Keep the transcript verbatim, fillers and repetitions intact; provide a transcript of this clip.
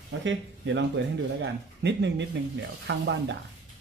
โอเค เดี๋ยวลองเปิดให้ดูแล้วกัน นิดนึงนิดนึง เดี๋ยวข้างบ้านด่า